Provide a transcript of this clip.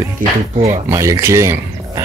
Kitu poa. Mali clean.